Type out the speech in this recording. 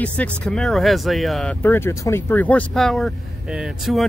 V6 Camaro has a 323 horsepower and